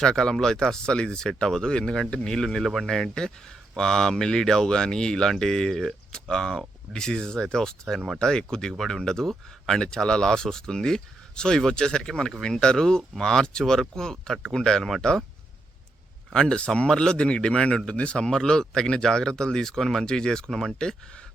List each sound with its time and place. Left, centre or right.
0.0 s a man's voice: centre
6.1 s a man's voice: centre
8.8 s speech: centre
16.3 s a man's voice: centre
18.2 s speech: centre
20.5 s speech: centre